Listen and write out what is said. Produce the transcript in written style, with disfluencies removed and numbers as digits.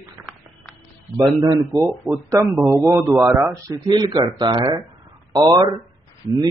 बंधन को उत्तम भोगों द्वारा शिथिल करता है और।